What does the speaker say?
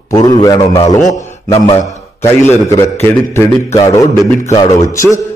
பொருள் வேணும்னாலும் நம்ம கையில இருக்கிற கிரெடிட் கார்டோ டெபிட் கார்டோ வச்சு.